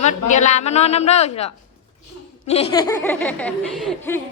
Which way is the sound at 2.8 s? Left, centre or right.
Centre.